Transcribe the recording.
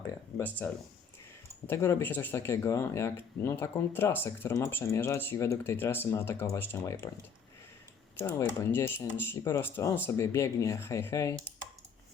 Bez celu. Dlatego robi się coś takiego jak no, taką trasę, którą ma przemierzać i według tej trasy ma atakować ten waypoint. Tu mam waypoint 10 i po prostu on sobie biegnie, hej hej.